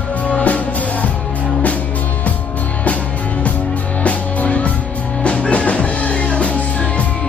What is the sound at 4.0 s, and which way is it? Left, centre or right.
Music, left.